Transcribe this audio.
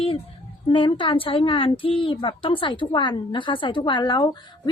เน้นการใช้งานที่แบบต้องใส่ทุกวันนะคะ ใส่ทุกวันแล้ว